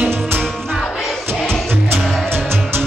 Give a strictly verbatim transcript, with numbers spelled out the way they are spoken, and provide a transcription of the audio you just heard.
My wish came true.